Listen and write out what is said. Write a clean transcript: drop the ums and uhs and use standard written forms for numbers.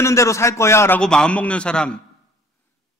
되는 대로 살 거야 라고 마음먹는 사람.